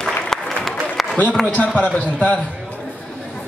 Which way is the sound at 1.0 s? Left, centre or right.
Centre.